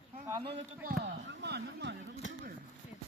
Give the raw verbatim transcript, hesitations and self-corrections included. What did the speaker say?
А ну не туди. Нормально, нормально, це видно.